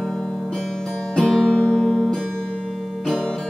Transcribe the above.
(no speech)